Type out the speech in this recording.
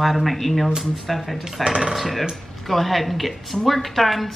A lot of my emails and stuff, I decided to go ahead and get some work done.